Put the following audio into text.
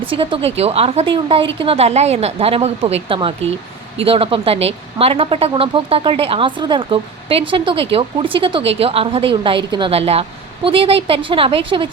കുടിശ്ശിക തുകയ്ക്കോ അർഹതയുണ്ടായിരിക്കുന്നതല്ല എന്ന് ധനവകുപ്പ് വ്യക്തമാക്കി. ഇതോടൊപ്പം തന്നെ മരണപ്പെട്ട ഗുണഭോക്താക്കളുടെ ആശ്രിതർക്കും പെൻഷൻ തുകയ്ക്കോ കുടിശ്ശിക തുകയ്ക്കോ അർഹതയുണ്ടായിരിക്കുന്നതല്ല. പുതിയതായി പെൻഷൻ അപേക്ഷ.